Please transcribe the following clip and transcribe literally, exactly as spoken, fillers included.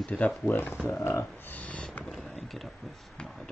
It up with, uh, what did I ink it up with? No, I